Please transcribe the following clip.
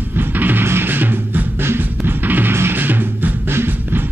(no speech)